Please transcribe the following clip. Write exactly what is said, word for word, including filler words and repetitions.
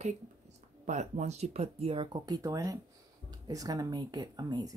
Cake, but once you put your coquito in it, it's gonna make it amazing.